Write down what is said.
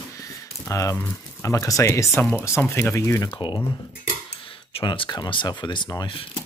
And like I say, it is something of a unicorn. Try not to cut myself with this knife.